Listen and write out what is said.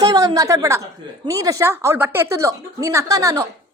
ಇವಾಗ ಮಾತಾಡ್ಬೇಡ ನೀ ರಶಾ. ಅವಳು ಬಟ್ಟೆ ಎತ್ತಿದ್ಲು, ನಿನ್ನ ಅಕ್ಕ ನಾನು.